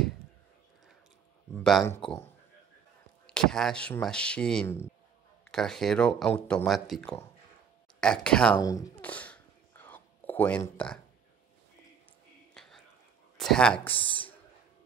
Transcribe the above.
Banco. Cash machine, cajero automático. Account, cuenta. Tax.